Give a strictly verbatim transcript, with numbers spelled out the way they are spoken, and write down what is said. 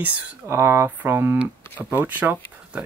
These are from a boat shop that